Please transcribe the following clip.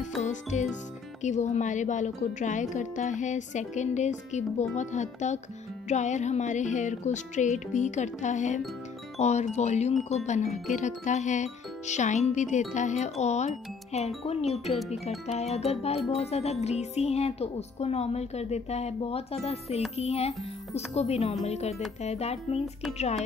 First is कि वो हमारे बालों को ड्राई करता है। सेकंड is कि बहुत हद तक ड्रायर हमारे हेयर को स्ट्रेट भी करता है और वॉल्यूम को बना के रखता है, शाइन भी देता है और हेयर को न्यूट्रल भी करता है। अगर बाल बहुत ज़्यादा ग्रीसी हैं तो उसको नॉर्मल कर देता है, बहुत ज़्यादा सिल्की हैं उसको भी नॉर्मल कर देता है। That means कि ड्रायर।